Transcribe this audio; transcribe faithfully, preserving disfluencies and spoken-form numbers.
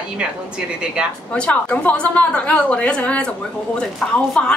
email 通知你哋㗎。冇錯，咁放心啦，大家我哋一陣間咧就會好好地包翻。